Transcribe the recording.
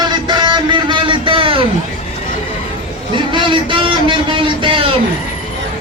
నిర్మూలిద్దాం, నిర్మూలిద్దాం, నిర్మూలిద్దాం, నిర్మూలిద్దాం.